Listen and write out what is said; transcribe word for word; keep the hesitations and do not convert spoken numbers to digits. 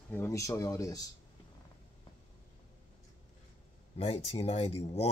Here, let me show y'all this. nineteen ninety-one.